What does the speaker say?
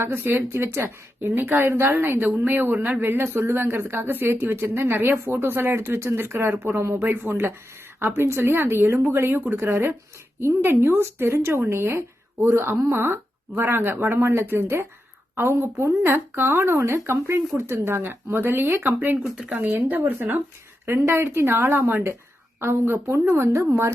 சேர்த்து வச்ச, என்னைக்கா இருந்தாலும் நான் இந்த உண்மையை ஒரு நாள் வெளில சொல்லுவேங்கிறதுக்காக சேர்த்து வச்சிருந்தேன். நிறைய போட்டோஸ் எல்லாம் எடுத்து வச்சிருந்திருக்கிறாரு போறோம் மொபைல் போன்ல அப்படின்னு சொல்லி அந்த எலும்புகளையும் கொடுக்குறாரு. இந்த நியூஸ் தெரிஞ்ச உடனேயே ஒரு அம்மா வராங்க வடமாநிலத்திலேருந்து. அவங்க பொண்ணை காணோன்னு கம்ப்ளைண்ட் கொடுத்திருந்தாங்க. முதல்லயே கம்ப்ளைண்ட் கொடுத்துருக்காங்க. எந்த வருஷம்னா 2004ஆம் ஆண்டு. அவங்க பொண்ணு வந்து